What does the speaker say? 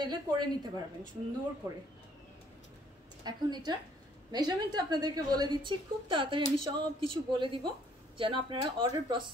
করে নিতে পারবেন সুন্দর করে। এখন এটার মেজারমেন্টটা আপনাদেরকে বলে দিচ্ছি, খুব তাড়াতাড়ি আমি সব কিছু বলে দিব যেন আপনারা অর্ডার প্রসেস।